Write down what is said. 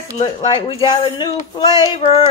Look like we got a new flavor.